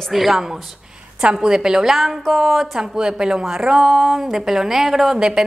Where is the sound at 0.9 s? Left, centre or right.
Centre.